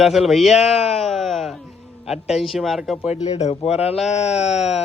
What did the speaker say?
असेल भैया, 88 मार्क पडले ढपोराला.